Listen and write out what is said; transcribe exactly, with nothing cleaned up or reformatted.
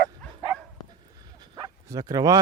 Закриваю.